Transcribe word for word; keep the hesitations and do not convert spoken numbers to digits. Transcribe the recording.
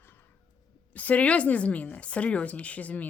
Серйозні зміни, серйозніші зміни.